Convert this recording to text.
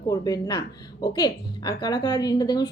করবেন না, ওকে? আর কারা কারা রিডিংটা দেখবেন।